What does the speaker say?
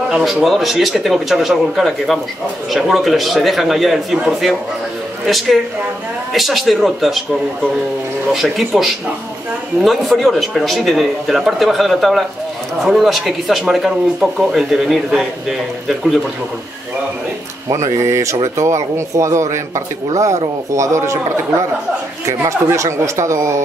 A los jugadores, si es que tengo que echarles algo en cara, que vamos, seguro que se dejan allá el 100%, es que esas derrotas con los equipos no inferiores, pero sí de la parte baja de la tabla, fueron las que quizás marcaron un poco el devenir del Club Deportivo Colunga. Bueno, y sobre todo algún jugador en particular o jugadores en particular que más te hubiesen gustado.